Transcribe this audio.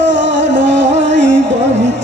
নাই।